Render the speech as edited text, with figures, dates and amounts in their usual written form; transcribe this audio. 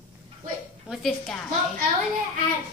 Wait. With this guy. Mom, I want to add.